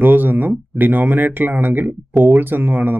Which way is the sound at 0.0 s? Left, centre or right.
Right.